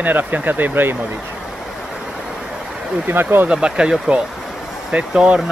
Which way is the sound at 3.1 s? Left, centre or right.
Right.